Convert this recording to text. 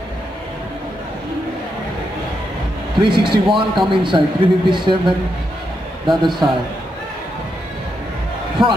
361, come inside. 357, the other side. Front.